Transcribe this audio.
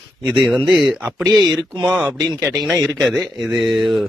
இது வந்து அப்படியே இருக்குமா அப்படின்னு கேட்டிங்கன்னா இருக்காது. இது.